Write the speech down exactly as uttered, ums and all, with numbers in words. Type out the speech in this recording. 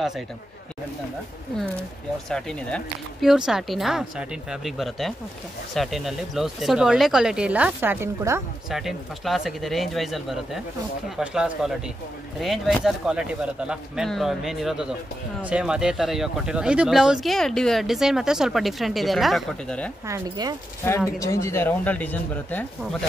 Class item. ಹ್ಞೂ pure satin ಇದೆ. Pure ಸ್ಯಾಟಿನಾ? Satin fabric ಬರುತ್ತೆ. ಸ್ಯಾಟಿನ್ ಅಲ್ಲಿ ಬ್ಲೌಸ್ ಸ್ವಲ್ಪ ಒಳ್ಳೆ ಕ್ವಾಲಿಟಿ ಇಲ್ಲ ಸ್ಯಾಟಿನ್ ಕೂಡ. Satin first class ಆಗಿದೆ, ರೇಂಜ್ ವೈಸ್ ಅಲ್ಲಿ ಬರುತ್ತೆ. First class quality, range wise ಅಲ್ಲಿ ಕ್ವಾಲಿಟಿ ಬರುತ್ತಲ್ಲ, ಮೇನ್ ಮೇನ್ ಇರೋದು ಸೇಮ್ ಅದೇ ತರ ಇವಾಗ ಕೊಟ್ಟಿರೋದು. ಇದು ಬ್ಲೌಸ್ಗೆ ಡಿಸೈನ್ ಮತ್ತೆ ಸ್ವಲ್ಪ ಡಿಫ್ರೆಂಟ್ ಇದೆ ಅಲ್ಲ? ಕೊಟ್ಟಿದ್ದಾರೆ. ಹ್ಯಾಂಡ್ಗೆ ಹ್ಯಾಂಡ್ ಚೇಂಜ್ ಇದೆ, ರೌಂಡ್ ಅಲ್ಲಿ ಡಿಸೈನ್ ಬರುತ್ತೆ ಮತ್ತೆ.